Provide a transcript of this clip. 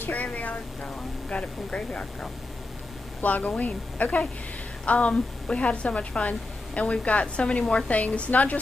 Graveyard Girl. Got it from Graveyard Girl. Vlogoween. Okay. We had so much fun, and we've got so many more things, not just